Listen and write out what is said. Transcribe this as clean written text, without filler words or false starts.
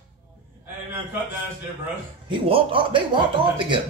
Hey man, cut that shit, bro. He walked off. They walked off together.